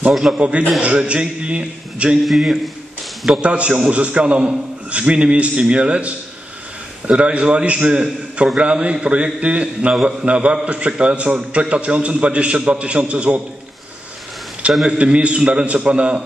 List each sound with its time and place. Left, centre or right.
0.4 s a man's voice: right
2.2 s a man's voice: centre
3.3 s a man's voice: right
14.9 s a man's voice: right